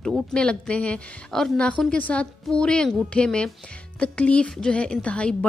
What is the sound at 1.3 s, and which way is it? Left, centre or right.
A woman's voice, centre.